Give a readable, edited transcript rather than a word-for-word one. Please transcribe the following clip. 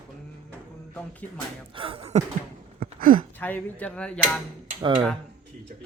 คุณต้องคิดใหม่ครับ ใช้วิจารณญาณ เออ การ